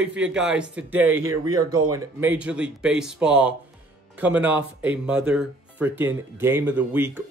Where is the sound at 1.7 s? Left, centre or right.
Right.